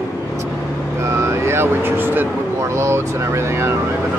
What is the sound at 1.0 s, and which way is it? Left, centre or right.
Speech, right.